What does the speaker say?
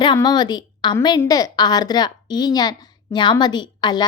ഒരമ്മ മതി. അമ്മയുണ്ട് ആർദ്ര, ഈ ഞാൻ മതി. അല്ല.